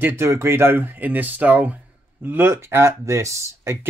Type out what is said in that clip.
Did do a Greedo in this style. Look at this. Again.